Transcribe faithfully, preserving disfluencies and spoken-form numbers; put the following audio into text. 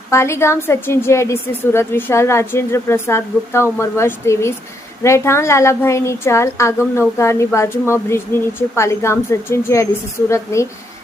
Paligam, Sachin GIDC, Surat. વિશાલ રાજેન્દ્ર પ્રસાદ ગુપ્તા, ઉંમર વર્ષ ત્રેવીસ, રહેઠાણ લાલાભાઈની ચાલ, આગમ નવકારની બાજુમાં, બ્રિજની નીચે, પાલીગામ, સચિન જીઆઈડીસી, સુરતની.